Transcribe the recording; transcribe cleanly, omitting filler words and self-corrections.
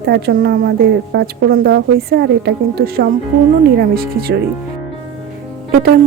তার জন্য আমাদের পাঁচফোড়ন দেওয়া হয়েছে। আর এটা কিন্তু সম্পূর্ণ নিরামিষ খিচুড়ি। এটার